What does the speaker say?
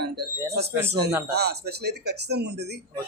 ఏదైనా స్పెషల్ ఉందంటారు. స్పెషల్ అయితే ఖచ్చితంగా ఉంటుంది.